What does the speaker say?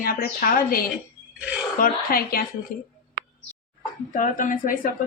આપણે થવા દઈએ, કટ થાય ક્યાં સુધી. તો તમે જોઈ શકો.